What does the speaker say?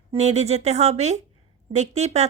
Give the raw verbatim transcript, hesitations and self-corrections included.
নেড়ে যেতে হবে। দেখতেই পাচ্ছেন।